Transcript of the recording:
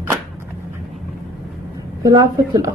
ثلاثة.